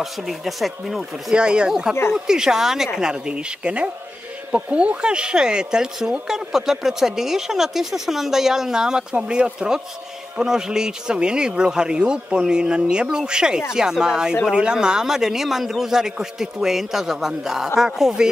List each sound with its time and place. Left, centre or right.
0.0 s speech: centre
1.3 s speech: centre